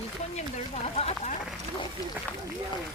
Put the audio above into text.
손님들 봐.